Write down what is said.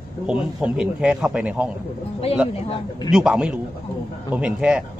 ผมเห็นแค่เข้าไปในห้อง ก็ยังอยู่ในห้อง อยู่เปล่าไม่รู้ ผมเห็นแค่